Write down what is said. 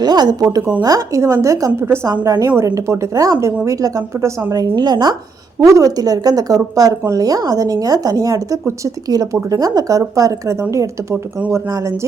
அது போட்டுக்கோங்க. இது வந்து கம்ப்யூட்டர் சாம்பிராணி ஒரு 2 போட்டுக்கிறேன். அப்படி உங்கள் வீட்டில் கம்ப்யூட்டர் சாம்பிராணி இல்லைன்னா ஊதுவத்தியில் இருக்க அந்த கருப்பாக இருக்கும் இல்லையா, அதை நீங்கள் தனியாக எடுத்து குச்சி கீழே போட்டுவிடுங்க. அந்த கருப்பாக இருக்கிறத வந்து எடுத்து போட்டுக்கோங்க ஒரு 4-5.